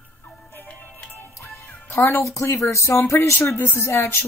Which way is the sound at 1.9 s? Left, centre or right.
Left.